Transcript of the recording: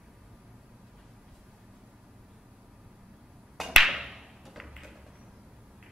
(no speech)